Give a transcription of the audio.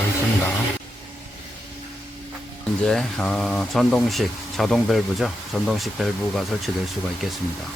있습니다. 이제 전동식 자동 밸브죠. 전동식 밸브가 설치될 수가 있겠습니다.